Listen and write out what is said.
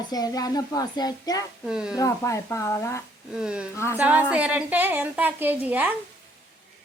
సేరు పోసేస్తే రూపాయి పావలా. సవా సేరు అంటే ఎంత, కేజీయా?